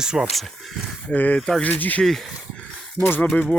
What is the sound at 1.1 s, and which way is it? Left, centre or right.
Speech, left.